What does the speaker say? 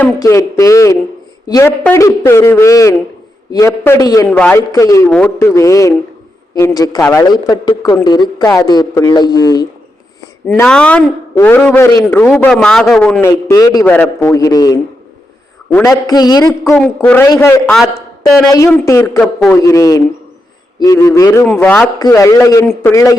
கேட்பேன், எப்படி பெறுவேன், எப்படி என் வாழ்க்கையை ஓட்டுவேன் என்று கவலைப்பட்டு கொண்டிருக்காதே பிள்ளையே. நான் ஒருவரின் ரூபமாக உன்னை தேடி வரப்போகிறேன். உனக்கு இருக்கும் குறைகள் அத்தனையும் தீர்க்கப் போகிறேன். இது வெறும் வாக்கு அல்ல என் பிள்ளை.